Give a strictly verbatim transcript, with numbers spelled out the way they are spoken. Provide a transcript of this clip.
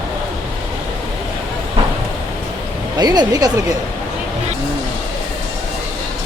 భయం లేదు మీకు అసలుకి.